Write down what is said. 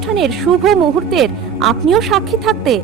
অনুষ্ঠানের শুভ মুহূর্তের আপনিও সাক্ষী থাকতে।